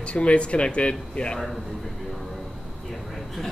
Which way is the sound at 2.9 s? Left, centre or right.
Centre.